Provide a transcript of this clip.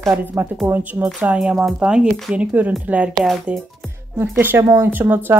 Karizmatik oyuncumuz Can Yaman'dan yepyeni görüntüler geldi. Muhteşem oyuncumuz Can